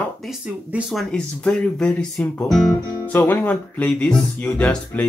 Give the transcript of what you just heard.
Now this one is very, very simple. So when you want to play this, you just play.